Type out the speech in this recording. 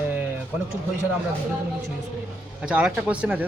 কনকচূড় খই ছাড়া আমরা দ্বিতীয় কোনো কিছু ইউজ করি না। আচ্ছা, আর একটা কোশ্চেন আছে।